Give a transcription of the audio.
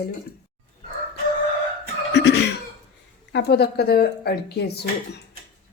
അപ്പോൾ ഇതൊക്കെ ഇത് അടുക്കി വെച്ചു.